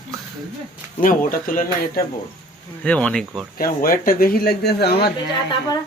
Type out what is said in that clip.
না, ওটা তুলে না, এটা বড়। অনেক বড়। কেন ওয়েটটা বেশি লাগতেছে আমার। তারপরে।